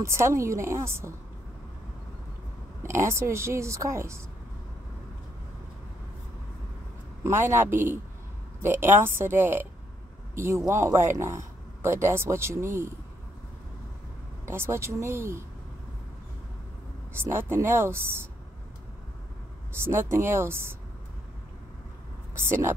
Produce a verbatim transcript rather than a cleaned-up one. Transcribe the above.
I'm telling you the answer. The answer is Jesus Christ. Might not be the answer that you want right now, but that's what you need. That's what you need. It's nothing else. It's nothing else. Sitting up.